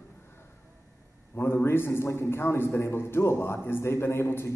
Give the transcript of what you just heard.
One of the reasons Lincoln County's been able to do a lot is they've been able to